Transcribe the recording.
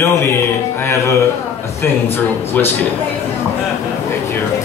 Know me, I have a thing for whiskey. Thank you.